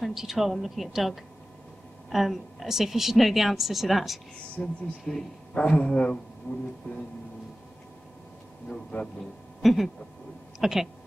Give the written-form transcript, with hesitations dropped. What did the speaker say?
2012, I'm looking at Doug, as if he should know the answer to that. Census date would have been November, I believe. Okay.